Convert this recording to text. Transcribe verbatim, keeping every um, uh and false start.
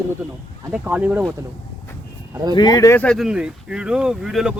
తిరుగుతున్నావు అంటే కాలేజ్ కూడా పోతలేవు. త్రీ డేస్ అవుతుంది వీడు వీడియోలో.